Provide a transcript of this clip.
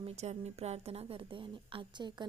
मी चरणी प्रार्थना करते आणि आजच्या एका.